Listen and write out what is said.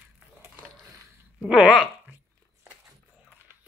Look at that.